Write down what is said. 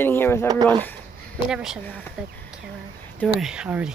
Sitting here with everyone. We never shut off the camera. Don't worry, already.